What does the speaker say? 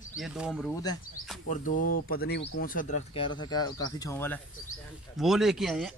ये दो अमरूद हैं और दो पता नहीं वो कौन सा दरख्त कह रहा था, क्या काफ़ी छाँव वाला है, वो लेके आए हैं।